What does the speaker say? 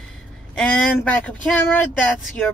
And backup camera, that's your